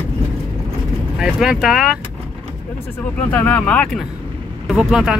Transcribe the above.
Aí plantar, eu não sei se eu vou plantar na máquina. Eu vou plantar.